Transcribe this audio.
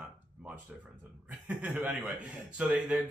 Not much different than anyway. So they